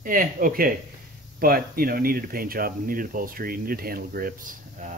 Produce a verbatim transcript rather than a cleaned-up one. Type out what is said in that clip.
Eh, okay. But, you know, needed a paint job, needed upholstery, needed handle grips. Uh,